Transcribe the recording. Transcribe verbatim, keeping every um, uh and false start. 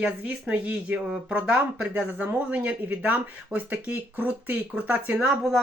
Я, звісно, їй е, продам, прийде за замовленням і віддам ось такий крутий, крута ціна була.